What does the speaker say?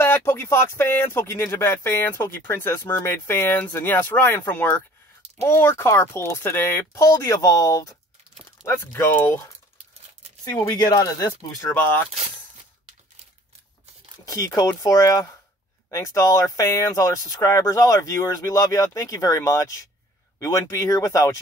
Back, Pokefox fans, Poke Ninja Bat fans, Poke Princess Mermaid fans, and yes, Ryan from work. More car pulls today. Paldea Evolved. Let's go. See what we get out of this booster box. Key code for you. Thanks to all our fans, all our subscribers, all our viewers. We love you. Thank you very much. We wouldn't be here without you.